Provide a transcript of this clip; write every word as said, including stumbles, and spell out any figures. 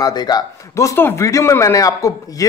देगा। दोस्तों वीडियो में मैंने आपको ये